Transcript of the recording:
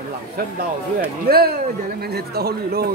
Lam sab ntau xwb. Yog li mas tsis tau hauj lwm lauj.